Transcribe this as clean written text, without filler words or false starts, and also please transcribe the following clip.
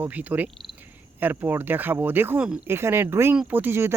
ভিতরে, এরপর দেখাবো। দেখুন এখানে ড্রয়িং প্রতিযোগিতা।